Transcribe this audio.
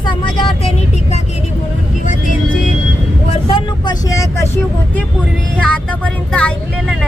समाजावर त्यांनी टीका केली म्हणून किंवा त्यांची वर्तणूक कशी आहे, कशी होती पूर्वी, हे आतापर्यंत ऐकलेलं नाही.